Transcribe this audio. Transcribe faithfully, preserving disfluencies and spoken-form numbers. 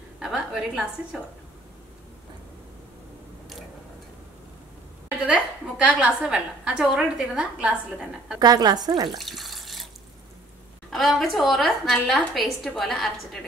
അപ്പോൾ ഒരു ഗ്ലാസ് ചോറ്. അടുത്തത് മുക്കാൽ ഗ്ലാസ് വെള്ളം. ആ ചോറ് എടുത്തിരുന്ന ഗ്ലാസ്സിൽ തന്നെ മുക്കാൽ ഗ്ലാസ് വെള്ളം. അപ്പോൾ നമുക്ക് ചോറ് നല്ല പേസ്റ്റ് പോലെ അരച്ചിട്ടെടുക്കാം.